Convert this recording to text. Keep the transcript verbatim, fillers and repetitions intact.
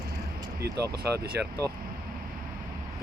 Dito ako sa disyerto.